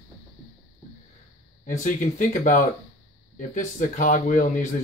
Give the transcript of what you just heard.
And so you can think about, if this is a cogwheel and these are these